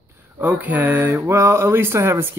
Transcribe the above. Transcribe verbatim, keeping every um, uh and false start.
Okay, well, at least I have a ski.